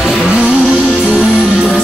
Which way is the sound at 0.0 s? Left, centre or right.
Centre.